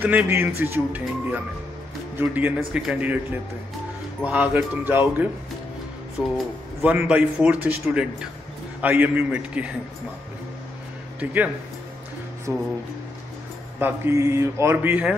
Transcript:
जितने भी इंस्टीट्यूट हैं इंडिया में जो DNS के कैंडिडेट लेते हैं, वहाँ अगर तुम जाओगे तो 1/4 स्टूडेंट IMU mate के हैं वहाँ पे, ठीक है। तो बाकी और भी हैं।